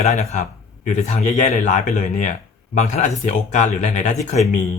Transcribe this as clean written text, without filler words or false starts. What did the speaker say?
ได้นะครับ หรือในทางแย่ๆร้ายๆไปเลยเนี่ย บางท่านอาจจะเสียโอกาสหรือแหล่งรายได้ที่เคยมี